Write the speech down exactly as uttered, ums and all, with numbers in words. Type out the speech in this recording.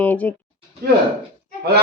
যে।